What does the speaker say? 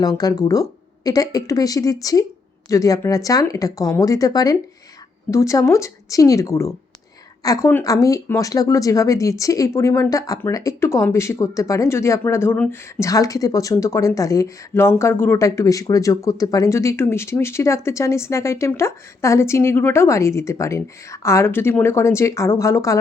লঙ্কার গুঁড়ো, এটা একটু বেশি দিচ্ছি, যদি আপনারা চান এটা কমও দিতে পারেন। 2 চামচ চিনির গুঁড়ো। এখন আমি মশলাগুলো যেভাবে দিচ্ছি এই পরিমাণটা আপনারা একটু কম বেশি করতে পারেন। যদি আপনারা ধরুন ঝাল খেতে পছন্দ করেন তাহলে লঙ্কার গুঁড়োটা একটু বেশি করে যোগ করতে পারেন। যদি একটু মিষ্টি মিষ্টি রাখতে চান এই স্ন্যাক আইটেমটা তাহলে চিনি গুঁড়োটাও বাড়িয়ে দিতে পারেন। আর যদি মনে করেন যে আরও ভালো কালার